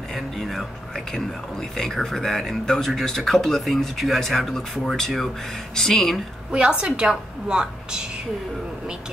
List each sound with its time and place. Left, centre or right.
0.1 s speech: centre
6.5 s a woman's voice: centre